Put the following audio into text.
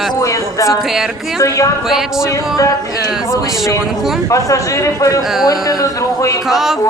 Цукерки, печиво, згущенку, Пасажири, переходьте до другої каву.